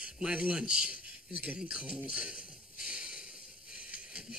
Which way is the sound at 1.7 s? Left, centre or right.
Right.